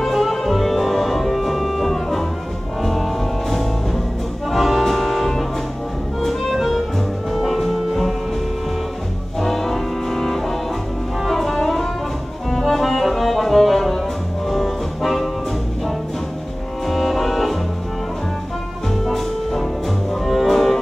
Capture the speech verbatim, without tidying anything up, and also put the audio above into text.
(no speech)